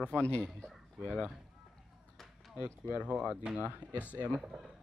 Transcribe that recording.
Microphone hi choir a. Hei choir ho a dinga SM.